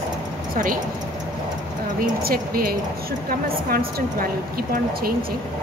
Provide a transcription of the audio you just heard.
Sorry, we'll check, we should come as constant value, keep on changing.